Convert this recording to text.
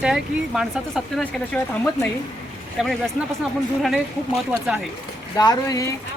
आहे की माणसाचा सत्यानाश केल्याशिवाय थांबत नाही, त्यामुळे व्यसनापासून आपण दूर राहणे खूप महत्त्वाचं आहे. दारू ही.